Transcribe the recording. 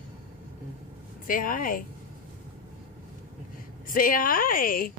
Say hi. Say hi.